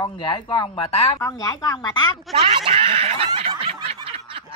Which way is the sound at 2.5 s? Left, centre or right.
Centre.